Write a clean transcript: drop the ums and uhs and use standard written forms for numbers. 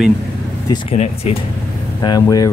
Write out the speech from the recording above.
Been disconnected, and we're